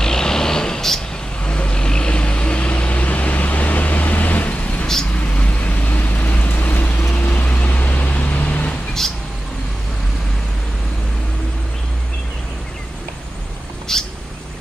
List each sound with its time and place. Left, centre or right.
0.0 s vehicle: centre
1.4 s vehicle: left
13.9 s bird: centre